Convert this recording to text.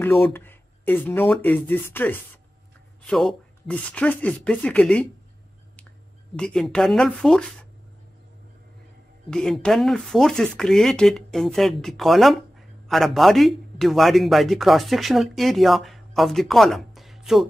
Load is known as the stress. So the stress is basically the internal force. The internal force is created inside the column or a body dividing by the cross-sectional area of the column. So